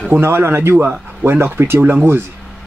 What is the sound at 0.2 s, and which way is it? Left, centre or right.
Speech, right.